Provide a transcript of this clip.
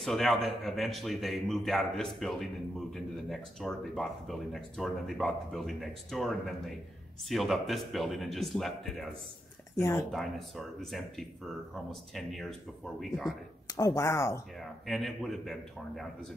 So now that eventually they moved out of this building and moved into the next door. They bought the building next door, and then they bought the building next door, and then they sealed up this building and just left it as an old dinosaur. It was empty for almost 10 years before we got it. Oh, wow. Yeah, and it would have been torn down. It was in